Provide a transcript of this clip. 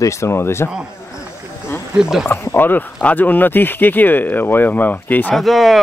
स्तरमा हुँदैछ। अरू आज उन्नति के के भयो मामा, केही छ? आज।